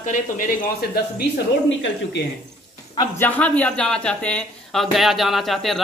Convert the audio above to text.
करें तो मेरे गांव से 10-20 रोड निकल चुके हैं। अब जहां भी आप जाना चाहते हैं, गया जाना चाहते हैं।